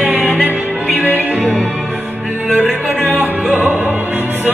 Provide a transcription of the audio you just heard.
En el piberío, lo reconozco.